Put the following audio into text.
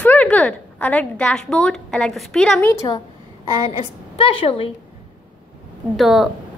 Very good. I like the dashboard, I like the speedometer, and especially the